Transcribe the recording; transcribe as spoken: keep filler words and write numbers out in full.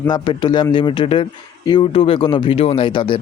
Petroleum লিমিটেডের ইউটিউবে কোনো ভিডিও নাই তাদের।